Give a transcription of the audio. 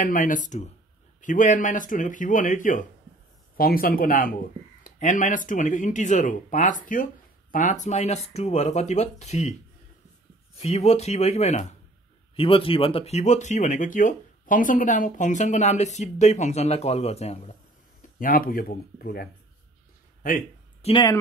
N minus 2, Fibo n minus 2 भनेको, फिबो भनेको के हो? फङ्सनको नाम हो। N minus 2 भनेको इन्टिजर हो। 5 थियो, 5 माइनस 2 भएर कति भयो? 3। फिबो 3 भयो कि भएन? फिबो 3 भयो नि त। फिबो 3 भनेको के हो? फङ्सनको नाम हो। फङ्सनको नामले सिधै फङ्सनलाई कल गर्छ। यहाँबाट यहाँ पुग्यो प्रोग्राम है। किन एन?